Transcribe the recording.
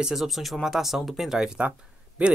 As opções de formatação do pendrive, tá? Beleza.